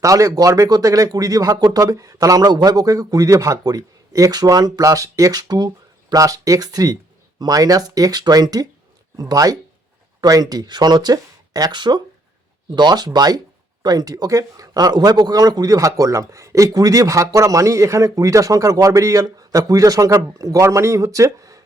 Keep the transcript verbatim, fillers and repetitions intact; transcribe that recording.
তাহলে গড় বের করতে গেলে কুড়ি দিয়ে ভাগ করতে হবে। তাহলে আমরা উভয় পক্ষকে কুড়ি দিয়ে ভাগ করি। X one plus X two plus X three minus X twenty by twenty সমান হচ্ছে একশো দশ বাই টোয়েন্টি। ওকে, আর উভয় পক্ষকে আমরা কুড়ি দিয়ে ভাগ করলাম। এই কুড়ি দিয়ে ভাগ করা মানেই এখানে কুড়িটা সংখ্যার গড় বেরিয়ে গেল। তা কুড়িটা সংখ্যার গড় মানেই হচ্ছে।